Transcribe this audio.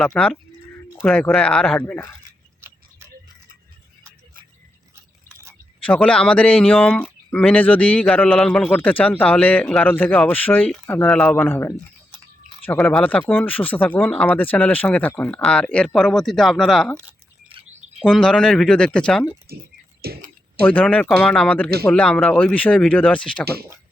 আপনার খুঁড়ায় খুঁড়ায় আর হাঁটবে না। সকলে আমাদের এই নিয়ম মেনে যদি গারল লালন পালন করতে চান তাহলে গারল থেকে অবশ্যই আপনারা লাভবান হবেন। সকলে ভালো থাকুন, সুস্থ থাকুন, আমাদের চ্যানেলের সঙ্গে থাকুন। আর এর পরবর্তীতে আপনারা কোন ধরনের ভিডিও দেখতে চান ওই ধরনের কমেন্ট আমাদেরকে করলে আমরা ওই বিষয়ে ভিডিও দেওয়ার চেষ্টা করব।